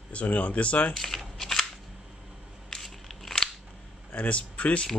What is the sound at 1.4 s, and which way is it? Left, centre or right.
Scissors, centre.